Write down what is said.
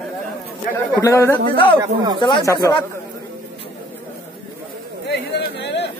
कुठलं गाव दादा? चापगाव.